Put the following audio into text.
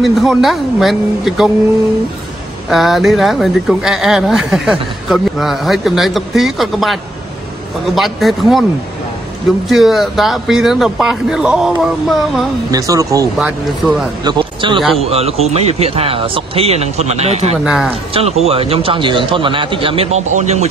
មានធ្ងន់ណាមិនជង្គង់អានេះណាមិនជង្គង់អែអែណាគាត់ហើយចំណែកសុកធីគាត់ក្បាច់ឲ្យធ្ងន់ខ្ញុំជឿថាពីរហ្នឹងដល់ប៉ះគ្នាល្អមក មានសួរលោកគ្រូ បាទជំរាបសួរបាទ លោកគ្រូអញ្ចឹងលោកគ្រូមិនវិភាគថាសុកធីនិងធុនម៉ាណា ធុនម៉ាណា អញ្ចឹងលោកគ្រូខ្ញុំចង់និយាយរឿងធុនម៉ាណាតិចមានបងប្អូនយើងមួយ។